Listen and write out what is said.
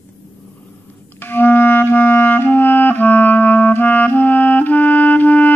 (no speech)